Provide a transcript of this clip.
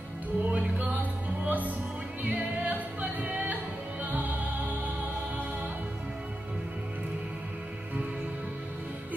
Только в косу не вплела.